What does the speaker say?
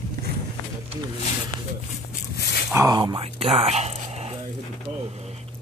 Oh my God.